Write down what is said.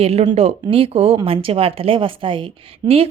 ఎల్లుండో నీకు మంచి వార్తలే వస్తాయి. నీకు.